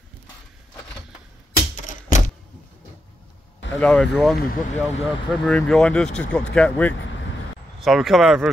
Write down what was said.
Hello everyone, we've got the old Premier Inn behind us, just got to Gatwick. So we come out for a